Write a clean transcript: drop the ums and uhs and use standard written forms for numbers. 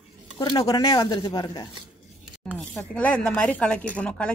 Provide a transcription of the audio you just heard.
குருணை குருணையாக வந்துருச்சு பாருங்கள். பார்த்தீங்களா, இந்த மாதிரி கலக்கிக்கணும்.